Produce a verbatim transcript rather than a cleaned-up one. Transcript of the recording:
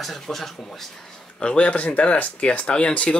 Cosas como estas. Os voy a presentar las que hasta hoy han sido.